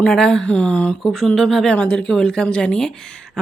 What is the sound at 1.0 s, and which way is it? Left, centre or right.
Speech, centre.